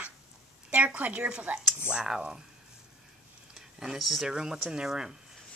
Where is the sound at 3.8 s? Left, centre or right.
Centre.